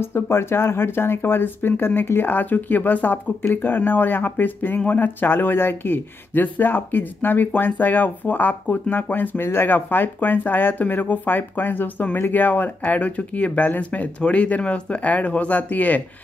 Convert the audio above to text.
दोस्तों प्रचार हट जाने के बाद स्पिन करने के लिए आ चुकी है, बस आपको क्लिक करना और यहाँ पे स्पिनिंग होना चालू हो जाएगी, जिससे आपकी जितना भी कॉइन्स आएगा वो आपको उतना कॉइन्स मिल जाएगा। 5 कॉइन्स आया तो मेरे को 5 कॉइन्स दोस्तों मिल गया और ऐड हो चुकी है बैलेंस में। थोड़ी देर में दोस्तों ऐड हो जाती है।